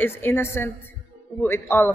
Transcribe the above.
Is innocent with all of.